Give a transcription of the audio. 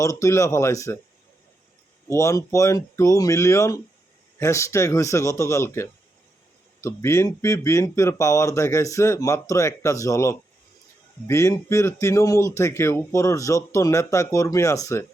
তুইলা ফেলাইছে। 1.2 million hashtag হয়েছে গতকালকে। তো বিএনপির পাওয়ার দেখাইছে মাত্র একটা ঝলক। বিএনপির তৃণমূল থেকে উপরের যত নেতা কর্মী আছে।